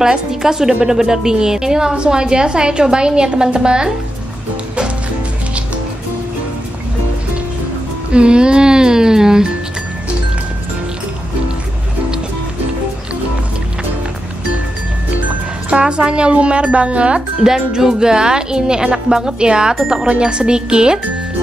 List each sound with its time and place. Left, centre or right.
0.0 s a woman's voice: centre
8.1 s a woman's voice: right
15.7 s a woman's voice: right
17.4 s a woman's voice: centre